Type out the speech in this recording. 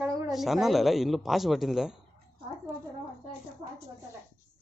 సన్నలే ఇల్లు పాసి పట్టిందిలే. పాసి పట్టడం అంటే పాసి పట్టలే.